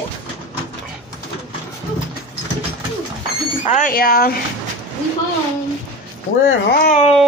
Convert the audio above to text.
All right, y'all. We home. We're home.